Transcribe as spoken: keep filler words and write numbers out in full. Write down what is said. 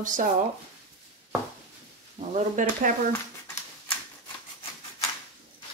Salt, a little bit of pepper.